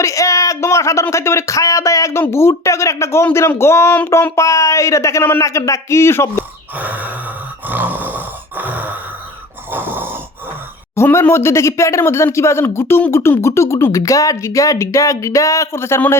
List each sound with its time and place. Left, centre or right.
0.0 s speech: left
6.7 s a sound: right
9.7 s snoring: right
10.9 s speech: left